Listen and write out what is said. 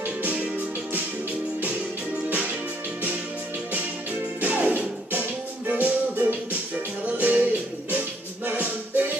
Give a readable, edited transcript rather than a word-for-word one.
On the road traveling with my